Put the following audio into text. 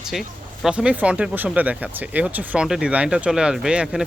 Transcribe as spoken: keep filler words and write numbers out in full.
প্রথমেই ফ্রন্টের পোর্শনটা দেখাচ্ছে। এ হচ্ছে ফ্রন্টের ডিজাইনটা চলে আসবে এখানে।